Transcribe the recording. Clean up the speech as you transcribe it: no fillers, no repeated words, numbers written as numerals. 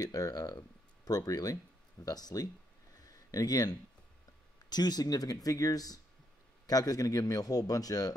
Appropriately, thusly. And again, two significant figures. Calculator is going to give me a whole bunch of